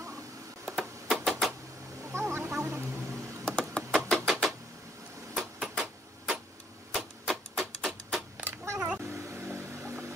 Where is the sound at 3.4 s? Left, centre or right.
Centre.